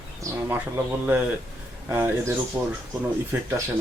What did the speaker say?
মাশাআল্লাহ বললে এদের উপর কোনো ইফেক্ট আসে না।